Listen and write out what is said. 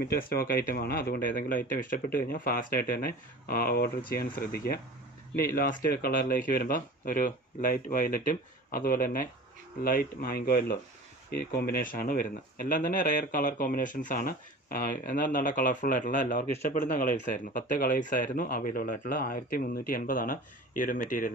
Limited stock ഐറ്റമാണ്. അതുകൊണ്ട് ഏതെങ്കിലും ഐറ്റം ഇഷ്ടപ്പെട്ട് കഴിഞ്ഞാൽ ഫാസ്റ്റായിട്ട് തന്നെ ഓർഡർ ചെയ്യാൻ ശ്രദ്ധിക്കുക. ഇനി ലാസ്റ്റ് കളറിലേക്ക് വരുമ്പോൾ ഒരു ലൈറ്റ് വയലറ്റും അതുപോലെ തന്നെ light mango yellow ഈ കോമ്പിനേഷനാണ് വരുന്നത്. എല്ലാം തന്നെ rare colour combinations ആണ്. എന്നാൽ നല്ല കളർഫുൾ ആയിട്ടുള്ള എല്ലാവർക്കും ഇഷ്ടപ്പെടുന്ന കളേഴ്സ് ആയിരുന്നു. 10 കളേഴ്സ് ആയിരുന്നു അവൈലബിൾ ആയിട്ടുള്ള. 1380 ഈ ഒരു മെറ്റീരിയൽ.